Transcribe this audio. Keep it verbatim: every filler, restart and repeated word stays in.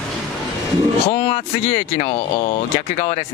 本厚木駅の逆側です。